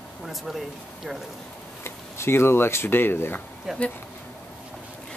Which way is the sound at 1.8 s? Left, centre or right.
Left.